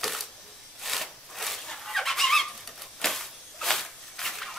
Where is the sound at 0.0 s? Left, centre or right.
Centre.